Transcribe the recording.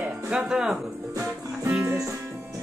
Cantando. Aqui nesse.